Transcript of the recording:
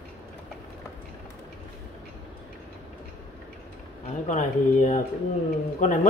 Đấy, con này thì cũng con này mất.